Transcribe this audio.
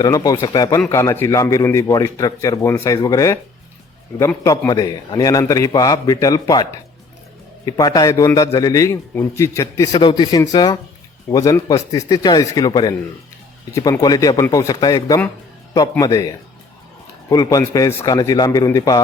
मित्रांनो, पाहू शकता आपण कानाची लांबी, रुंदी, body structure, bone size वगैरे एकदम टॉपमध्ये. आणि यानंतर ही पहा बिटल पाट. ही पाट आहे दोन दात झालेली, उंची 36-37 इंच, वजन 35 ते 40 किलोपर्यंत. हिची पण क्वालिटी आपण पाहू शकता, एकदम टॉपमध्ये. फुल पंच फेस, कानाची लांबी रुंदी पहा.